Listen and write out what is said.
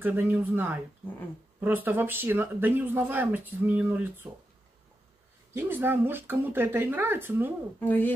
Никогда не узнают. Просто вообще до неузнаваемости изменено лицо. Я не знаю, может, кому-то это и нравится, но... Ну, ей.